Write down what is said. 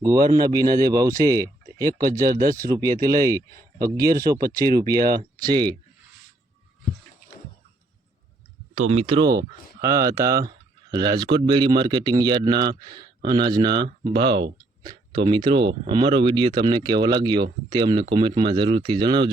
ગુવારના બીના જે ભાવ છે 1010 રૂપિયાથી લઈ 1125 રૂપિયા છે. તો મિત્રો, આ હતા રાજકોટ બેડી માર્કેટિંગ યાર્ડના અનાજના ભાવ. તો મિત્રો, અમારો વિડીયો તમને કેવો લાગ્યો તે અમને કોમેન્ટમાં જરૂરથી જણાવજો.